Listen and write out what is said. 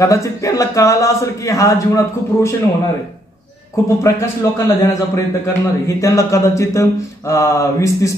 कदाचित त्यांना कळालं असेल की हा जीवनात खूप रोशन होणार आहे, खूप प्रकाश लोकांना देण्याचा प्रयत्न करणार आहे, हे त्यांना कदाचित 20, 30.